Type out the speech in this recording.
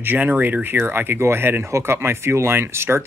Generator here, I could go ahead and hook up my fuel line, start.